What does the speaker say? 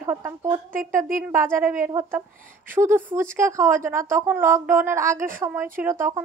হতাম, প্রত্যেকটা দিন বাজারে বের হতাম শুধু ফুচকা খাওয়ার জন্য। আর তখন লকডাউনের আগের সময় ছিল, তখন।